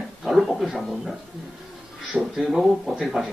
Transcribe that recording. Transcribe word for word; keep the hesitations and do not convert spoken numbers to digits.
কারোর পক্ষে সম্ভব না। সত্যবাবু পথের পাশে।